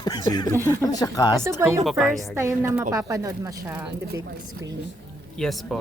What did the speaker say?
Ano siya cast? Kung Ito ba yung first papayag. Time na mapapanood mo siya on the big screen? Yes po.